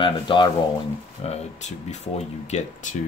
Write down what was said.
Amount of die rolling before you get to